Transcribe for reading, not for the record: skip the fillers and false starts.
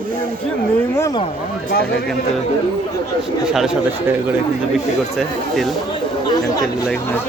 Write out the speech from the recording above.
কাকা কিন্তু 2750 টাকা করে কিন্তু বিক্রি করছে তেল। তেলগুলো এখানে।